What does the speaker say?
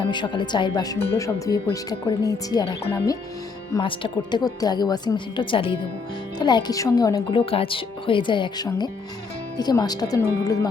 আমি সকালে চায়ের বাসনগুলো সব ধুয়ে পরিষ্কার করে নিয়েছি, আর এখন আমি মাছটা করতে করতে আগে ওয়াশিং মেশিনটা চালিয়ে দেবো, তাহলে একই সঙ্গে অনেকগুলো কাজ হয়ে যায় একসঙ্গে। এদিকে মাছটা তো নুন হলুদ।